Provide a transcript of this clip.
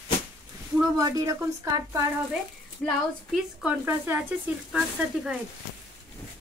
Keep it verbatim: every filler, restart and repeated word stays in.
পুরো বডি এরকম স্কার্ট পার হবে, ব্লাউজ পিস কন্ট্রাস্টে আছে, silk mark certified.